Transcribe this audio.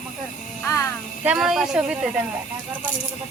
त्यामुळे हिशोब येतोय त्यांचा. नगरपालिकेचं.